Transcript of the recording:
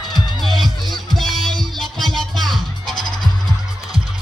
Miss Inday Lapalapa.